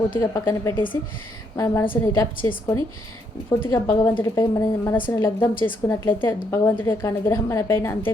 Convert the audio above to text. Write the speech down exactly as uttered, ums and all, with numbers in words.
పూర్తిగా పక్కన పెట్టేసి మన మనసుని రిలాక్స్ చేసుకొని పూర్తిగా భగవంతుడిపై మన మనసును లగ్నం చేసుకున్నట్లయితే భగవంతుడి యొక్క అనుగ్రహం మన పైన అంతే.